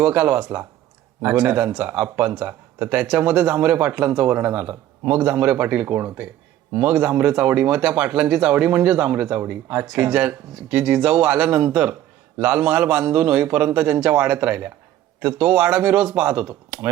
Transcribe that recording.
शिवकाल वाचला गोनीदांचा, आप्पांचा, तर त्याच्यामध्ये झांबरे पाटलांचं वर्णन आलं. मग झांबरे पाटील कोण होते, मग झांबरे चावडी, मग त्या पाटलांची चावडी म्हणजे झांबरे चावडी. की जिजाऊ आल्यानंतर लाल महाल बांधून होईपर्यंत ज्यांच्या वाड्यात राहिल्या, तर तो वाडा मी रोज पाहत होतो.